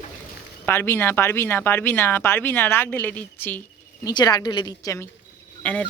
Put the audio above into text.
পারবি না, পারবি না, পারবি না, পারবি না, রাগ ঢেলে দিচ্ছি, নিচে রাগ ঢেলে দিচ্ছি আমি। এনে।